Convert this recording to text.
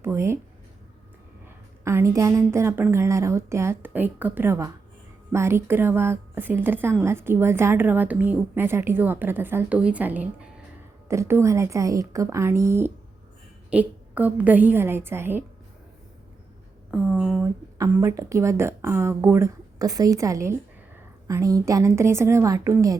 पोहे. आणि त्यानंतर आपण घालणार आहोत त्यात 1 कप रवा. बारीक रवा असेल तर चांगलाच, किंवा जाड रवा तुम्ही उपम्यासाठी जो वापरत असाल तोही चालेल. तर तो घालायचा आहे 1 कप आणि 1 कप दही घालायचं आहे. आंबट किंवा गोड कसंही चालेल. आणि त्यानंतर हे सगळं वाटून घ्यायचं.